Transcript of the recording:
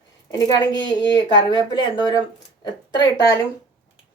എനിക്കാണെങ്കിൽ ഈ കറിവേപ്പില എന്തോരം എത്ര ഇട്ടാലും.